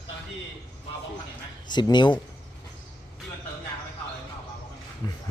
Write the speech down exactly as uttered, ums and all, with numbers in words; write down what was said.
ตอนที่วาล์วบล็อกมันเห็นไหม สิบนิ้ว ที่มันเติมยางไม่เข้าอะไรไม่เข้าวาล์วบล็อกมัน